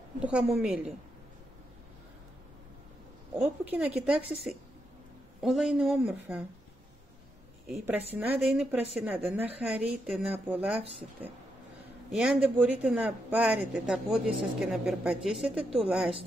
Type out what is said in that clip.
Το χαμομήλι. Όπου και να κοιτάξεις, όλα είναι όμορφα. Η πρασινάδα είναι πρασινάδα. Να χαρείτε, να απολαύσετε. Εάν δεν μπορείτε να πάρετε τα πόδια σας και να περπατήσετε, τουλάχιστον.